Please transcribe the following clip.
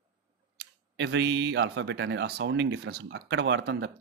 Every alphabet అనేది ఆ sounding difference ఉంది, అక్కడ వాడతాం తప్పితే.